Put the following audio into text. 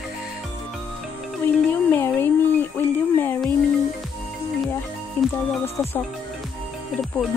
Will you marry me? Will you marry me? এয়া ইমতিয়াজৰ অৱস্থা চাওক, এইটো।